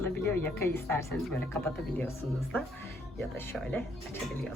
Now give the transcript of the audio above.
Yakayı isterseniz böyle kapatabiliyorsunuz da ya da şöyle açabiliyorsunuz.